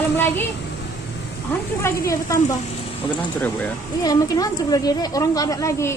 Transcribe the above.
Malam lagi hancur lagi dia bertambah. Makin hancur ya, Bu ya? Iya, makin hancur lah dia deh. Orang nggak ada lagi.